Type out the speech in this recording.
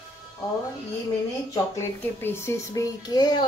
और ये मैंने चॉकलेट के पीसेस भी किए।